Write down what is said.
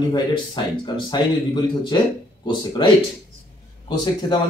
Divided sign, কারণ সাইনের বিপরীত হচ্ছে cosec, right? Cosec theta মানে।